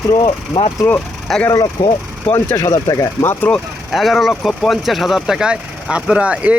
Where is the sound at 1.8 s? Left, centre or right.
Left.